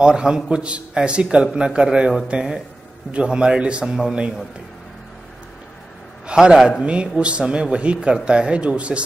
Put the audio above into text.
और हम कुछ ऐसी कल्पना कर रहे होते हैं जो हमारे लिए संभव नहीं होती। हर आदमी उस समय वही करता है जो उससे।